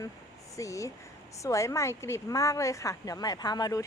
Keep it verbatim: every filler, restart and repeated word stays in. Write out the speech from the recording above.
สีสวยใหม่กริบมากเลยค่ะ เดี๋ยวใหม่พามาดู